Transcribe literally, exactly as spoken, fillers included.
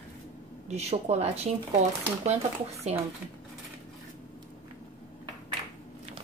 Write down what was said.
De chocolate em pó, cinquenta por cento.